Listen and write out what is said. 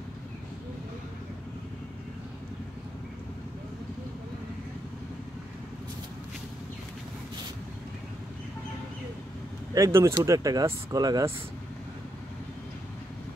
একদমই ছোট একটা গাছ, কলা গাছ।